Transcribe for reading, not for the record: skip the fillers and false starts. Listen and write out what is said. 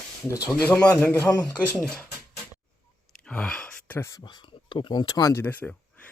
이제 저기서만 연결하면 끝입니다. 아, 스트레스 받아. 또 멍청한 짓 했어요.